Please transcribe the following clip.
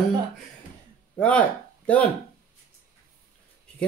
Right, done.